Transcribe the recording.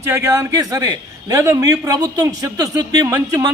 చేయడానికి సరే, లేదా మీ ప్రభుత్వం చిత్తశుద్ధి మంచి.